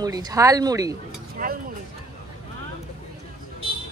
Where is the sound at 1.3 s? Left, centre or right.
Right.